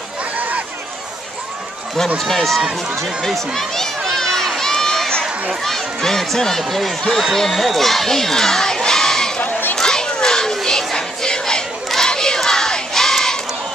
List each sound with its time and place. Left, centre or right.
2.1 s speech: centre
3.0 s crowd: centre
5.6 s speech: centre
9.4 s a sound: left
9.8 s children playing: centre
11.0 s crowd: centre
11.9 s battle cry: centre